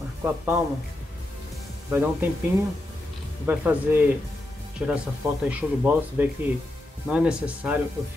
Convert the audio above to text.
Marcou a palma. Vai dar um tempinho, vai fazer tirar essa foto aí, show de bola. Você vê que não é necessário eu